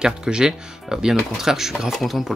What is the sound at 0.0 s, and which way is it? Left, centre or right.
Speech, centre.